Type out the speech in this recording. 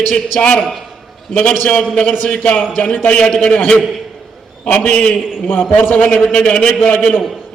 104 नगरसेवक नगरसेविका जान्हवीताई या ठिकाणी आहेत. आम्ही पवारसाहेबांना भेटण्यासाठी अनेक वेळा गेलो.